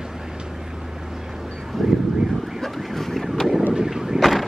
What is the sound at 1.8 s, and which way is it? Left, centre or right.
Vehicle, centre.